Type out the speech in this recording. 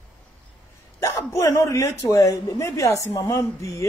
That boy no relate to maybe as him mama be.